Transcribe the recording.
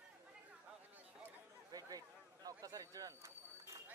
Wait wait, ఒక్కసారి ఇటు చూడండి.